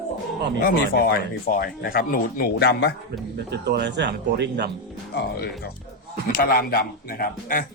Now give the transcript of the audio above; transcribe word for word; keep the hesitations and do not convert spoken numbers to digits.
ก็มี ก็มีฟอยล์มีฟอยล์นะครับ หนูหนูดำปะ เป็นเป็นตัวอะไรสักอย่างเป็นโปริงด อ๋อเออครับสลามดำนะครับอ่ะ